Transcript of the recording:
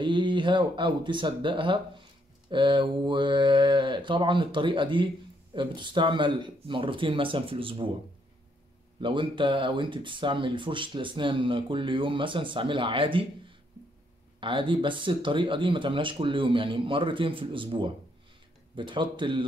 أو تصدقها. وطبعا الطريقة دي بتستعمل مرتين مثلا في الأسبوع. لو انت أو انت بتستعمل فرشة الأسنان كل يوم مثلا استعملها عادي عادي، بس الطريقة دي ما تعملهاش كل يوم، يعني مرتين في الأسبوع. بتحط.